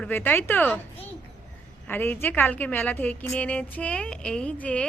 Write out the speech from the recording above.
তাই তো? আর এই যে কালকে মেলা থেকে কিনে এনেছে, এই যে।